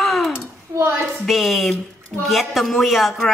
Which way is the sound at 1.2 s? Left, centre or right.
Centre.